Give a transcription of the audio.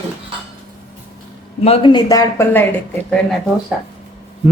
મગની દાળ પલાળી હતી તો એના ઢોસા.